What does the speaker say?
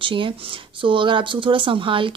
अच्छी हैं। सो अगर आप इसको थोड़ा संभाल।